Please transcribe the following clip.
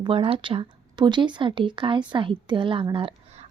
वडाच्या पूजेसाठी काय साहित्य लागणार?